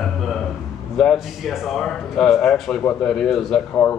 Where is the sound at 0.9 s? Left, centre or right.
Centre.